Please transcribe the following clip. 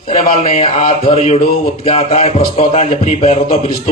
సరే, వాళ్ళని ఆధ్వర్యుడు, ఉద్గాత, ప్రస్తోత అని చెప్పి ఈ పేర్లతో పిలుస్తూ.